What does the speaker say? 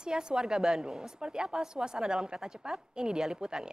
Antusias warga Bandung. Seperti apa suasana dalam kereta cepat? Ini dia liputannya.